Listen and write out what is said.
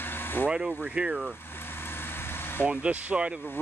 Right over here on this side of the